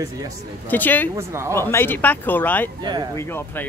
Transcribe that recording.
Yesterday, but Did you? It wasn't that hard. What, made it back all right? Yeah. We got to play.